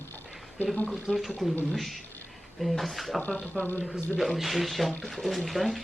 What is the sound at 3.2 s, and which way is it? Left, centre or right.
Speech, left.